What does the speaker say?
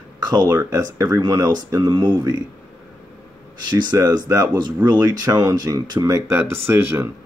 color as everyone else in the movie. She says that was really challenging to make that decision.